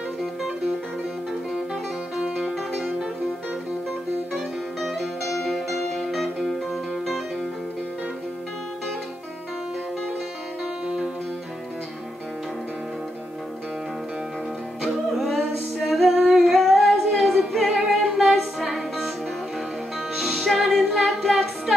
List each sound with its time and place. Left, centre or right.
2.1 s music: centre
4.8 s music: centre
14.8 s music: centre
20.2 s music: centre